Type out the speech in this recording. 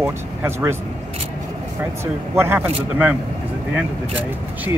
Has risen. Right? So what happens at the moment is at the end of the day, she